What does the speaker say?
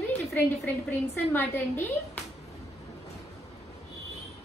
Different different prints అనమాట అండి.